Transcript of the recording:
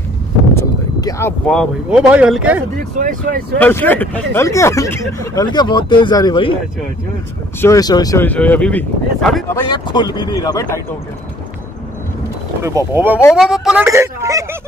चलते हैं। क्या वाह भाई, ओ भाई हल्के हल्के हल्के हल्के हल्के, बहुत तेज जा रही भाई। सोए सोए सोए सोए अभी भी अभी अबे ये खुल भी नहीं रहा भाई, टाइट हो गया। अरे बाबा, बाबा, बाबा, पलट गई।